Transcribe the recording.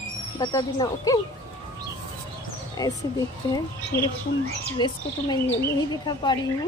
बता देना। ओके, ऐसे देखते हैं। मेरे फुल ड्रेस को तो मैं नहीं दिखा पा रही हूँ।